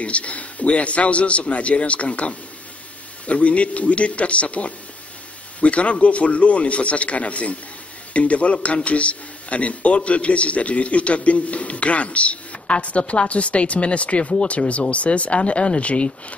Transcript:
Where thousands of Nigerians can come. But we need that support. We cannot go for loan for such kind of thing. In developed countries and in all places that it would have been grants. At the Plateau State Ministry of Water Resources and Energy.